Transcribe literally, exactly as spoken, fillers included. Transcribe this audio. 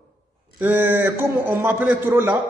Euh, comme on m'appelait trop là.